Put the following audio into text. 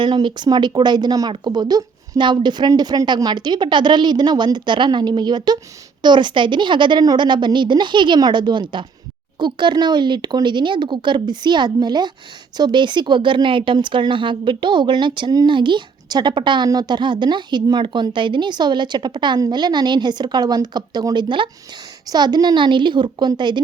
Mix ಮಾಡಿ ಕೂಡ ಇದನ್ನು ಮಾಡ್ಕೋಬೋದು. ನಾವು ಡಿಫ್ರೆಂಟ್ ಡಿಫ್ರೆಂಟಾಗಿ ಮಾಡ್ತೀವಿ, ಬಟ್ ಅದರಲ್ಲಿ ಇದನ್ನು ಒಂದು ಥರ ನಾನು ನಿಮಗೆ ಇವತ್ತು ತೋರಿಸ್ತಾ ಇದ್ದೀನಿ. ಹಾಗಾದರೆ ನೋಡೋಣ ಬನ್ನಿ ಇದನ್ನು ಹೇಗೆ ಮಾಡೋದು ಅಂತ. ಕುಕ್ಕರ್ನ ಇಲ್ಲಿ ಇಟ್ಕೊಂಡಿದ್ದೀನಿ. ಅದು ಕುಕ್ಕರ್ ಬಿಸಿ ಆದಮೇಲೆ ಸೊ ಬೇಸಿಕ್ ಒಗ್ಗರಣೆ ಐಟಮ್ಸ್ಗಳನ್ನ ಹಾಕಿಬಿಟ್ಟು ಅವುಗಳನ್ನ ಚೆನ್ನಾಗಿ ಚಟಪಟ ಅನ್ನೋ ಥರ ಅದನ್ನು ಇದು ಮಾಡ್ಕೊತಾ ಇದ್ದೀನಿ. ಸೊ ಅವೆಲ್ಲ ಚಟಪಟ ಅಂದಮೇಲೆ ನಾನೇನು ಹೆಸರು ಕಾಳು 1 ಕಪ್ ತೊಗೊಂಡಿದ್ನಲ್ಲ, ಸೊ ಅದನ್ನು ನಾನಿಲ್ಲಿ ಹುರ್ಕೊತಾ ಇದ್ದೀನಿ.